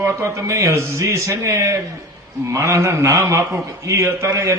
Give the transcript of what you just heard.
તો તમે હજી છે ને માણસના નામ આપો કે એ અત્યારે.